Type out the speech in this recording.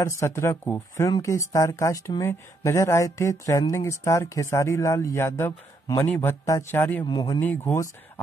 2017 को। फिल्म के star cast में नजर आए थे ट्रेंडिंग स्टार खेसारी लाल यादव, मणि भट्टाचार्य, मोहिनी घोष।